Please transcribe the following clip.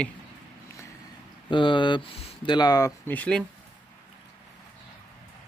De la Michelin.